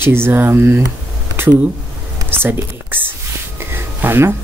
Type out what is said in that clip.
Is 2 surd x. Ona.